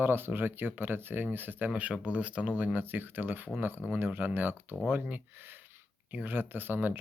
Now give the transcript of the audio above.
Зараз уже ті операційні системи, що були встановлені на цих телефонах, ну, вони вже не актуальні. І вже те саме.